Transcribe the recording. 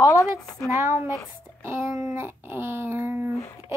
All of it's now mixed in, and